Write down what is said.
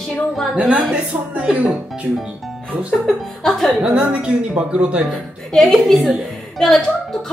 白金。なんでそんな言うの急に。どうした？あたり。なんで急に暴露大会みたいな。いや、恵比寿。だからちょっと。